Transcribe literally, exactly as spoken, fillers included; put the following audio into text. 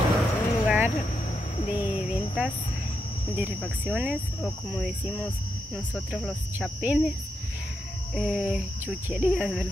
Un lugar de ventas de refacciones, o como decimos nosotros los chapines, eh, chucherías, ¿verdad?